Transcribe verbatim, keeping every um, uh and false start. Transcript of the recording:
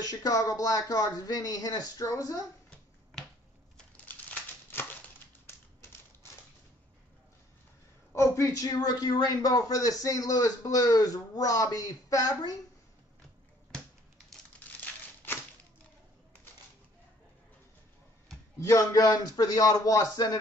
Chicago Blackhawks, Vinny Hinostroza. O P C Rookie Rainbow for the Saint Louis Blues, Robby Fabbri. Young Guns for the Ottawa Senators,